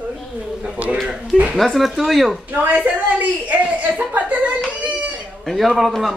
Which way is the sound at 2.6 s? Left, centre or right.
Right.